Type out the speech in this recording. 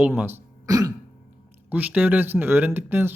Olmaz. Güç devresini öğrendikten